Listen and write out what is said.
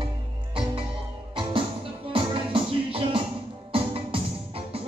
Rastafari institution.